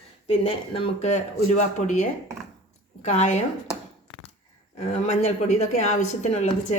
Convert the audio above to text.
പിന്നെ നമുക്ക് ഉലുവാപ്പൊടിയെ, കായം, മഞ്ഞൾപ്പൊടി ഇതൊക്കെ ആവശ്യത്തിനുള്ളത്.